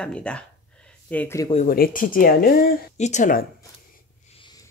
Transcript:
합니다. 네, 그리고 이거 레티지아는 2,000원.